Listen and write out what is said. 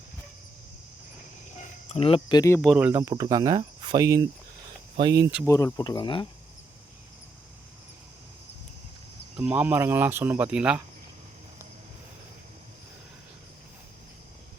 நல்ல பெரிய போர்வெல் தான் போட்டிருக்காங்க. 5 இன்ச் போர்வெல் போட்டிருக்காங்க. இந்த மாமரங்கள்லாம் சொன்னோம் பார்த்தீங்களா?